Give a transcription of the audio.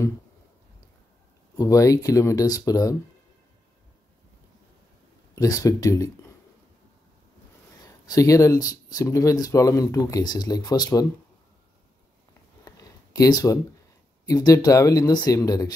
Y kilometers per hour respectively. So here I'll simplify this problem in two cases. Like first one, case 1, if they travel in the same direction.